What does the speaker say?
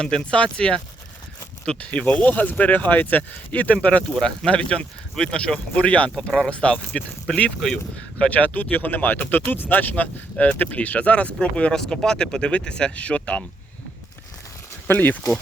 Конденсація. Тут і волога зберігається, і температура. Навіть он видно, що бур'ян попроростав під плівкою, хоча тут його немає. Тобто тут значно тепліше. Зараз спробую розкопати, подивитися, що там. Плівку.